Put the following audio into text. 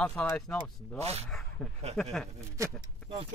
Sanayisini almışsındır abi. Lan.